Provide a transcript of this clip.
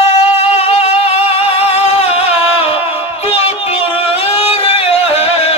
توں ٹر ڳیا ہیں۔